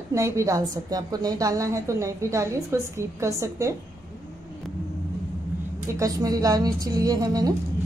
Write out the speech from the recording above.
नहीं भी डाल सकते। आपको नहीं डालना है तो नहीं भी डालिए, इसको स्किप कर सकते हैं। ये कश्मीरी लाल मिर्ची लिए है मैंने।